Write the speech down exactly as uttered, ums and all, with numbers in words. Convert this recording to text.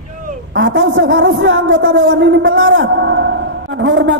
Atau seharusnya anggota dewan ini melarat? Hormat.